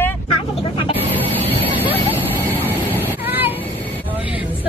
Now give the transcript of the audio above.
Hi.